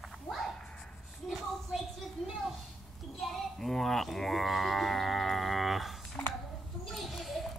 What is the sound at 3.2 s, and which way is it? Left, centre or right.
Music, centre.